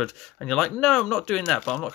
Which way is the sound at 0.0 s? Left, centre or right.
Centre.